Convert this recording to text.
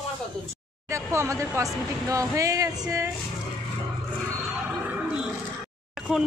দেখো আমাদের কসমেটিক নেওয়া হয়ে গেছে। এখন।